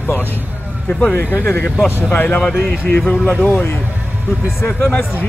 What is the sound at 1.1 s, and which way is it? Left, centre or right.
Speech, left.